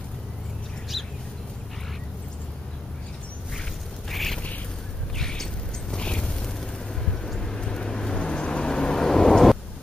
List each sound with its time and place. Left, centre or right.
0.9 s bird: centre
4.1 s a sound: centre; by 6.3 s left
7.1 s vehicle: centre